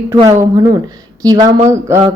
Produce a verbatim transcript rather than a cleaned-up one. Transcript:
व्हावं म्हणून किंवा मग.